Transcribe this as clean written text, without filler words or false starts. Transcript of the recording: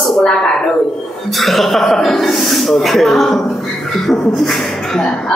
Sô cô la cả đời. Ok.